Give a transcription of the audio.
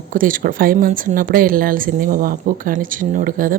మొక్కు తీర్చుకోవడం. 5 మంత్స్ ఉన్నప్పుడే వెళ్ళాల్సింది మా బాబు, కానీ చిన్నోడు కదా.